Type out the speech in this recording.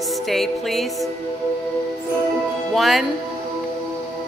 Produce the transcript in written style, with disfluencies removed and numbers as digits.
Stay, please. 1.